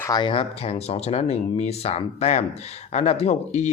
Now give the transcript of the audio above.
ทยครับแข่ง 2 ชนะ 1 มี 3 แต้ม อันดับที่ 6 อี